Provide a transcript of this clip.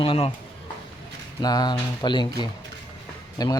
Ano ng palengke. May mga